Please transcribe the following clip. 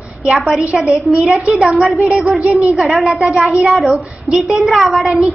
या परिषदेत मिरजची दंगल भिडे गुरुजींनी घडवल्याचा जाहीर आरोप जितेंद्र आव्हाडांनी.